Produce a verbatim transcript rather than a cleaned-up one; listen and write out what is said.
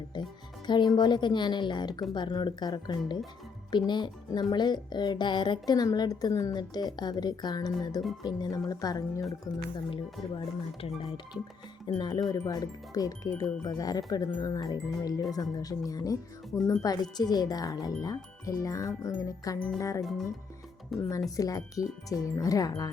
കഴിയും പോലെയൊക്കെ ഞാൻ എല്ലാവർക്കും പറഞ്ഞു കൊടുക്കാറൊക്കെ ഉണ്ട്. പിന്നെ നമ്മൾ ഡയറക്റ്റ് നമ്മളടുത്ത് നിന്നിട്ട് അവർ കാണുന്നതും പിന്നെ നമ്മൾ പറഞ്ഞു കൊടുക്കുന്നതും തമ്മിൽ ഒരുപാട് മാറ്റം ഉണ്ടായിരിക്കും. എന്നാലും ഒരുപാട് പേർക്ക് ഇത് ഉപകാരപ്പെടുന്നതെന്ന് അറിയുന്നത് വലിയൊരു സന്തോഷം. ഞാൻ ഒന്നും പഠിച്ച് ചെയ്ത ആളല്ല, എല്ലാം ഇങ്ങനെ കണ്ടറിഞ്ഞ് മനസ്സിലാക്കി ചെയ്യുന്ന ഒരാളാണ്.